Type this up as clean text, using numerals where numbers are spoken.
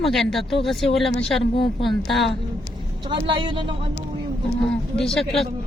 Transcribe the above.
Maganda to kasi wala masyadong pumupunta. Tsaka ang layo na ng ano yung Di siya.